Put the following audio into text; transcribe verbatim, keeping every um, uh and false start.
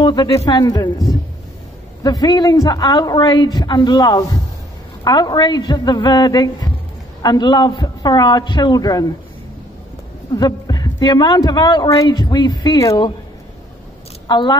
The defendants. The feelings are outrage and love. Outrage at the verdict and love for our children. The, the amount of outrage we feel allows